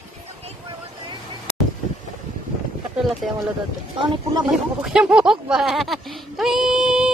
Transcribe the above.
Katulad siya mo lutot. Oh, ni pula ba? Buhok yung buhok ba? Wee!